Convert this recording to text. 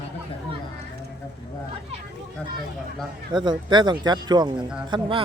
ตั้งแต่เมื่อวานแล้วนะครับถือว่า ท่านให้ความรัก แต่ต้องจัดช่วงธันวา